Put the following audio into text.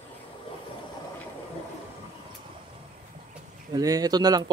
Bale, ito na lang po.